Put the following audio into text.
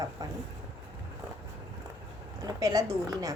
આપવાની અને પહેલાં દોરી નાખવાની.